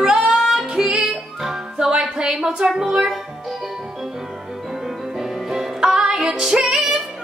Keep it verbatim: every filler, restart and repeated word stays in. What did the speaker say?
Rocky, though I play Mozart more. I achieve.